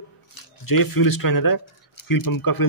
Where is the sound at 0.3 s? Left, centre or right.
Left.